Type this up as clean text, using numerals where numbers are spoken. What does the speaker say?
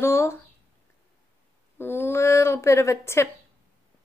Little bit of a tip.